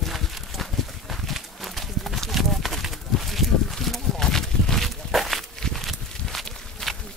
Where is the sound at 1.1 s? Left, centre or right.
Centre.